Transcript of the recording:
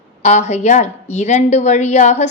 ஆகையால் இரண்டு வழியாக.